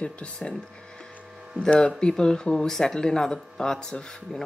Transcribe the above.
To Sindh. The people who settled in other parts of,